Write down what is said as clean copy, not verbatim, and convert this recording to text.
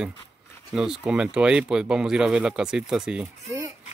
Nos comentó ahí, pues vamos a ir a ver la casita si. Sí.